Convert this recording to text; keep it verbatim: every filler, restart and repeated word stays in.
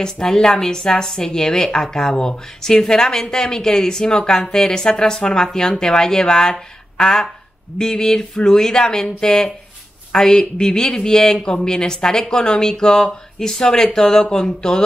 Está en la mesa se lleve a cabo. Sinceramente, mi queridísimo Cáncer, esa transformación te va a llevar a vivir fluidamente, a vivir bien, con bienestar económico y sobre todo con todo.